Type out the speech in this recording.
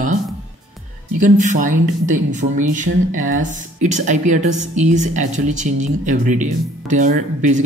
You can find the information as its IP address is actually changing every day. They are basically